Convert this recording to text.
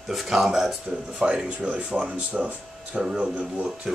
The combats, the fighting's really fun and stuff. It's got a real good look to